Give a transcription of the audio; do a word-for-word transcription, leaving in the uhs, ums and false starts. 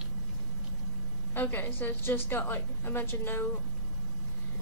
Okay, so it's just got like a bunch of no.